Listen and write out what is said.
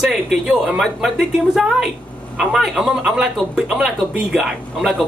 Say que yo, and my dick game is alright. I'm like a B guy. I'm like a